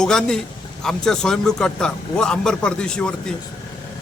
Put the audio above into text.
दोघांनी आमच्या स्वयंभू कट्टा व अंबर परदेशीवरती.